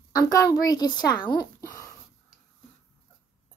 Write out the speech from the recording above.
I'm going to read this out.